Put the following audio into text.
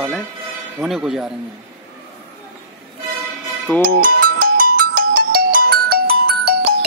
होने को जा रही हैं। तो।